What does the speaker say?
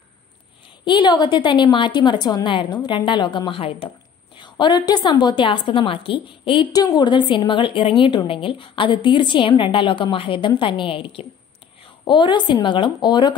ഈ ലോകത്തെ തന്നെ മാറ്റിമറിച്ച ഒന്നായിരുന്നു രണ്ടാം ലോക മഹായുദ്ധം. ഒരൊറ്റ സംഭവത്തെ ആസ്പദമാക്കി ഏറ്റവും കൂടുതൽ സിനിമകൾ ഇറങ്ങിയിട്ടുണ്ടെങ്കിൽ അത് തീർച്ചയായും രണ്ടാം ലോക മഹായുദ്ധം തന്നെയായിരിക്കും. ഓരോ സിനിമകളും ഓരോ